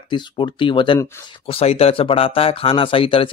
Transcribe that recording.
स्फूर्ति, वजन को सही तरह से बढ़ाता है, खाना सही तरह से।